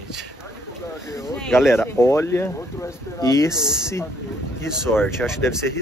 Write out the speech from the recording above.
Galera, olha esse resort. Acho que deve ser